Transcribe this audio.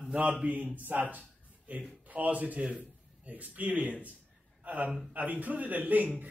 Not being such a positive experience. I've included a link.